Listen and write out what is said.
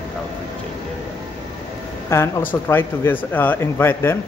Outreach area. And also try to invite them.